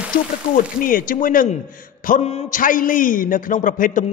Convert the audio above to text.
ជួបប្រកួតគ្នាជាមួយនឹងធុនឆៃលីនៅក្នុងប្រភេទទម្